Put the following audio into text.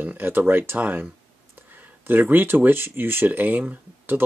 At the right time, the degree to which you should aim to the